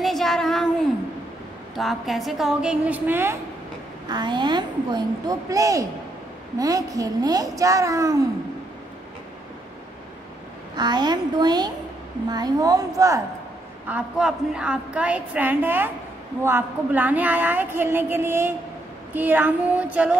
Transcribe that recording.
जा रहा हूँ। तो आप कैसे कहोगे इंग्लिश में? I am going to play, मैं खेलने जा रहा हूँ। I am doing my homework. आपको अपने आपका एक फ्रेंड है, वो आपको बुलाने आया है खेलने के लिए कि रामू चलो।